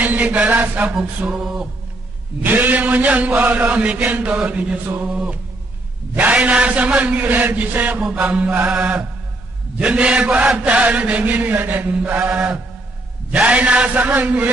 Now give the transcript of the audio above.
Ni galaas akub suux ngir li mu ñag mbooloo mi kenn dootu ci suux. Jaay naa sama njureel ci Seexu Bamba, jëndee ko ab taalibe ngir Yonen ba. Jaay naa sama njureel.